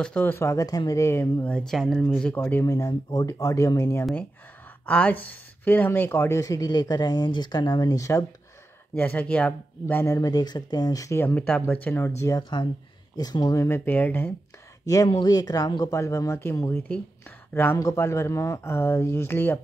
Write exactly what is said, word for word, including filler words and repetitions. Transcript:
दोस्तों, स्वागत है मेरे channel music audio Meena audio mania में। आज फिर हम एक ऑडियो सीडी लेकर आए हैं जिसका नाम है निशब्द। जैसा कि आप बैनर में देख सकते हैं, श्री अमिताभ बच्चन और जिया खान इस मूवी में पेयर्ड हैं। यह मूवी एक राम गोपाल वर्मा की मूवी थी। राम गोपाल वर्मा यूजली।